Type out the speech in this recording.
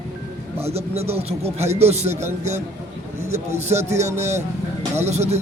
ભાજપને તો ચોખ્ખો ફાયદો જ છે, કારણ કે એ જે પૈસાથી અને લાલચોથી.